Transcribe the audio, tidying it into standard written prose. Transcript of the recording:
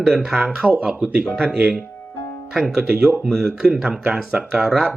เดินทางเข้าออกกุฏิของท่านเอง ท่านก็จะยกมือขึ้นทำการสักการะ